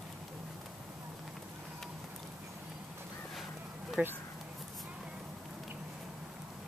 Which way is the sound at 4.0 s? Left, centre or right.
Right.